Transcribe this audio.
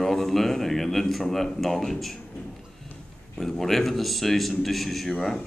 Old and learning, and then from that knowledge, with whatever the season dishes you up,